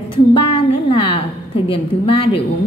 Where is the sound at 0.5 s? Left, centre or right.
Centre.